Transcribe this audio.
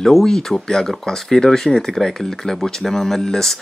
የኢትዮጵያ እግር ኳስ ፌዴሬሽን የትግራይ ክልል ክለቦች ለመመለስ።